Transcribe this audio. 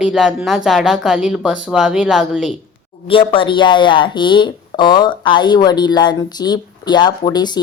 वडिलांना झाडाखाली बसवावे लागले. योग्य पर्याय आहे अ, आई वडिलांची यापुढे.